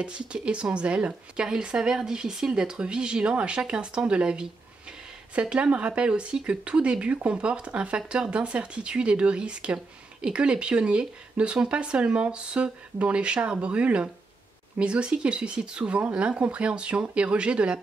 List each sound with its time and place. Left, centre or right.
0.0 s speech: right
1.4 s speech: centre